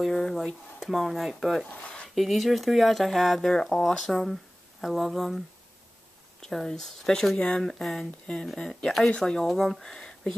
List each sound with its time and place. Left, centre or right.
0.0 s a sound: centre
0.5 s speech: centre
1.7 s speech: left
2.1 s speech: centre
6.4 s speech: centre
7.3 s speech: left
7.6 s speech: centre